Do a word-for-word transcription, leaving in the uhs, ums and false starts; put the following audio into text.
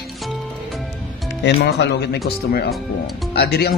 Ayan mga kalugit, may customer ako. Ah, diri ang